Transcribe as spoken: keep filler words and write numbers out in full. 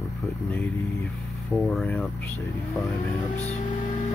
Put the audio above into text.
We're putting eighty-four amps, eighty-five amps.